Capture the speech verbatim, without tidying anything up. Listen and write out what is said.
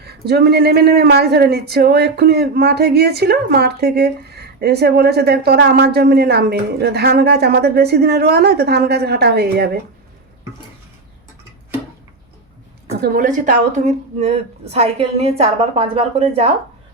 জমিনে নেমে নেমে মাছ ধরে নিচ্ছে। ও এক্ষুনি মাঠে গিয়েছিল, মাঠ থেকে এসে বলেছে দেখ তোরা আমার জমিনে নামবি নি, ধান গাছ আমাদের বেশি দিনের রোয়া নয় তো, ধান গাছ ঘাঁটা হয়ে যাবে। ওকে বলেছি তাও তুমি সাইকেল নিয়ে চারবার পাঁচবার করে যাও।